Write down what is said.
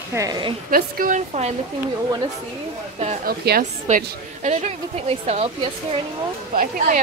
Okay, let's go and find the thing we all want to see, the LPS, which, and I don't even think they sell LPS here anymore, but I think they